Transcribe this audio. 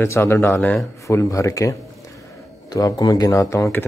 चादर डाले हैं फुल भर के, तो आपको मैं गिनाता हूँ कितने।